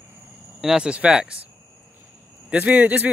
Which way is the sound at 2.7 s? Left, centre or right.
Right.